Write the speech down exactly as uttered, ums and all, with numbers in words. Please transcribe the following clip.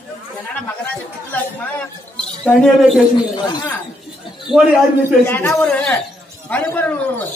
என்னடா மகராஜ திக்கலாக்குமா? தனியாவே பேசுங்க. கூட யாருமே பேசுங்க. ஒரு பருப்பொருள்.